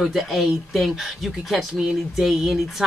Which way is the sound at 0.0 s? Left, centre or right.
Centre.